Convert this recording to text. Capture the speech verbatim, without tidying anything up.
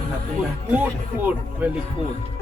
Food, food, food, very good.